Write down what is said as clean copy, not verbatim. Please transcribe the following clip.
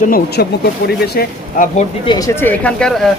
জন্য উৎসবমুখর পরিবেশে ভোট দিতে এসেছে। এখানকার।